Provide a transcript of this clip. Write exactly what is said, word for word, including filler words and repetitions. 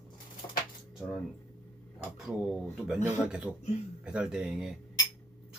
저는 앞으로도 몇 년간 계속 배달 대행에.